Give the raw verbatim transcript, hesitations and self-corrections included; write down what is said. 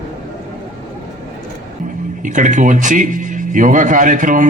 ఇక్కడికి వచ్చి యోగా కార్యక్రమం.